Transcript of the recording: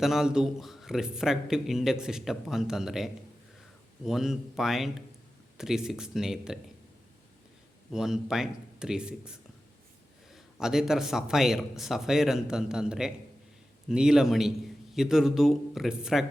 ಎಥನಾಲ್ದು refractive index ಎಷ್ಟಪ್ಪ ಅಂತಂದರೆ 1.36 ಸ್ನೇಹಿತರೆ, 1.36. ಅದೇ ಥರ ಸಫೈರ್ ಅಂತಂತಂದರೆ ನೀಲಮಣಿ, ಇದರದ್ದು.